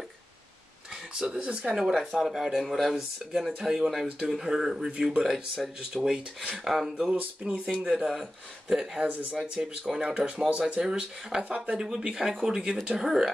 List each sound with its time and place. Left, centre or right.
1.2 s speech: centre
1.8 s speech: centre
6.5 s speech: centre
7.2 s speech: right
8.1 s speech: centre
9.0 s speech: right
9.3 s speech: centre